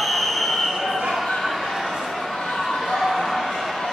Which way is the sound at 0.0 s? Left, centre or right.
Centre.